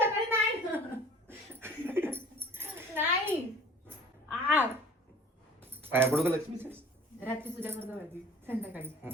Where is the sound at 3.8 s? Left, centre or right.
Centre.